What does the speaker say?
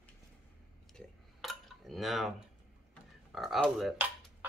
Okay, and now our outlet.